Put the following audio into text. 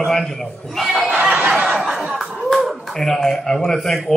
Of Angela, of course. And I want to thank all.